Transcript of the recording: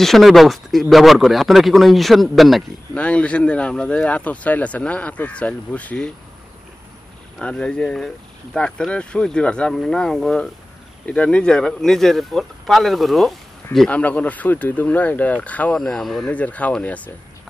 ইনজেকশনের ব্যবহার করে। আপনারা কি কোনো ইনজেকশন দেন নাকি? না, ইংলিশ দেন। আমাদের আতপ চাইল আছে না, আতপ চাইল ভুসি, আর এই যে ডাক্তারের সুই দিবার আমরা না, এটা নিজের নিজের পালের গরু, আমরা কোনো সুই টুই দিব না, এটা খাওয়া নেই, আমাদের নিজের খাওয়ানি আছে।